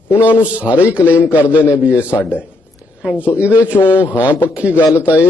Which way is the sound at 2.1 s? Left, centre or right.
Left.